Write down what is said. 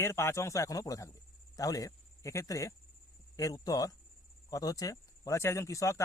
এর 5 অংশ এখনও পড়ে থাকবে। তাহলে এক্ষেত্রে এর উত্তর কত হচ্ছে? বলা হচ্ছে একজন কৃষক।